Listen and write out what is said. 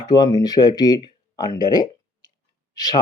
কাটোয়া মিউনিসিপ্যালিটির আন্ডারে।